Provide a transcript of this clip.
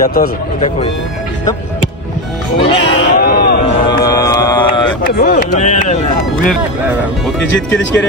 Я тоже. Такой. O'tga jet kelish kerak.